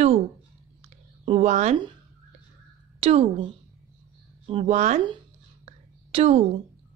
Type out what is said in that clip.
2, 1, 2, 1, 2.